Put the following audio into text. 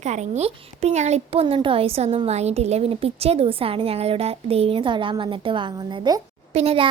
കറങ്ങി. പിന്നെ ഞങ്ങളിപ്പോൾ ഒന്നും ടോയ്സ് ഒന്നും വാങ്ങിയിട്ടില്ല. പിന്നെ പിറ്റേ ദിവസമാണ് ഞങ്ങളിവിടെ ദേവിനെ തൊഴാൻ വന്നിട്ട് വാങ്ങുന്നത്. പിന്നെ.